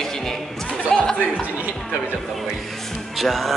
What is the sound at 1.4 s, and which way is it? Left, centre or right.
Speech, right.